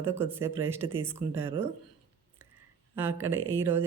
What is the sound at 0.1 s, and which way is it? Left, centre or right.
Speech, centre.